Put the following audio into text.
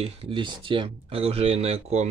Листе оружейная комната.